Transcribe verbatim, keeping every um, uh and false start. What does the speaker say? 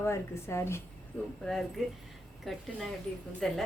இருக்குது சாரி, சூப்பராக இருக்குது. கட்டுனா எப்படி இருக்குன்னு தெரியல.